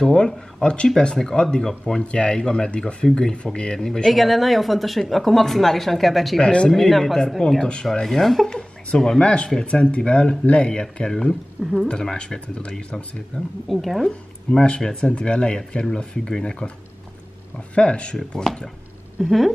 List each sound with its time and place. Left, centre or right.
0.6 s speech: left
2.0 s speech: left
3.7 s speech: centre
4.1 s speech: centre
6.4 s speech: left
6.7 s a woman's voice: centre
9.2 s speech: left; by 11.9 s centre
11.9 s speech: left
13.7 s speech: centre
14.0 s speech: centre
17.7 s speech: left
18.3 s speech: centre
19.2 s speech: centre